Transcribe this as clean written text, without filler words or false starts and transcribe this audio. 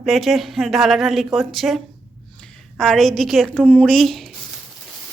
প্লেটে ঢালাঢালি করছে। আর এইদিকে একটু মুড়ি।